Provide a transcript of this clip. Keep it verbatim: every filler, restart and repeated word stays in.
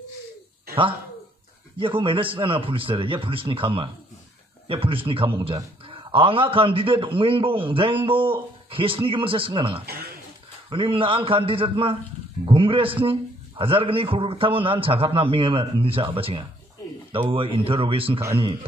Ha? Ia ko manage na police ya police ni kama. Ya police ni kam ongja. Anga candidate ongengbo ongjaengbo case ni gimin sa singna nanga. Uni naan candidate ma Congress ni hajar gni khultamo nan chakatna mingema nisa abachinga. Dawa interrogation ka ani.